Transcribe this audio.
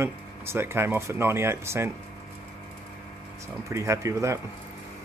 So that came off at 98%. So I'm pretty happy with that.